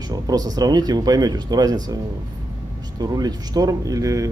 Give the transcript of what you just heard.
Просто сравните, вы поймете, что разница, что рулить в шторм или